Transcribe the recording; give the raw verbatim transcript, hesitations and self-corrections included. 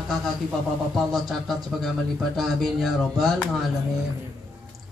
Kaki bapak-bapak Allah catat sebagai amal ibadah. Amin ya robbal alamin.